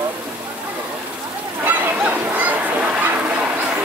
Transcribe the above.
(no speech)